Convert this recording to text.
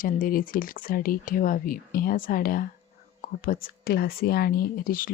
चंदेरी silk sari ठेवावी. ह्या साड्या खूपच क्लासी आणि रिच.